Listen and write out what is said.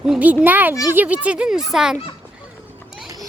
Video bitirdin mi sen?